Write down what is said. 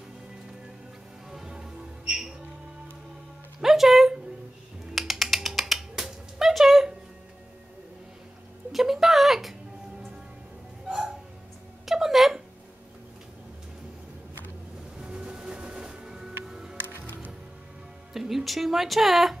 Mojo! Mojo! I'm coming back! Come on then! Don't you chew my chair.